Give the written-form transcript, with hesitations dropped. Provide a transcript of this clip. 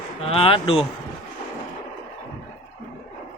ดู